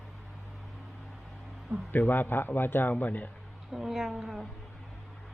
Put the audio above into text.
ไปว่าพระว่าเจ้าป่ะเนี่ย ยังค่ะ